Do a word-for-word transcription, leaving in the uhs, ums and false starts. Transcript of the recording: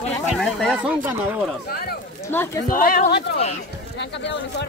Estas ya son ganadoras. No, es que no es otro. Han cambiado uniforme.